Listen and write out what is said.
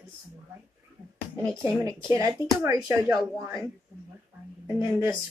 And it came in a kit. I think I've already showed y'all one. And then this